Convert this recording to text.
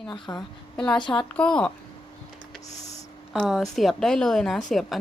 นะคะ เวลาชาร์จก็ เสียบได้เลยนะ เสียบอัน